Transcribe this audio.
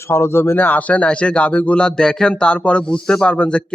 সরজমিনে আসেন, এসে গাভীগুলা দেখেন, তারপরে বুঝতে পারবেন যে।